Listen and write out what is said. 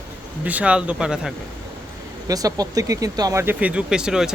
বিশাল দোপাট্টা থাকবে। ভিউয়ার্সরা, প্রত্যেকে কিন্তু আমার যে ফেসবুক পেজটি রয়েছে।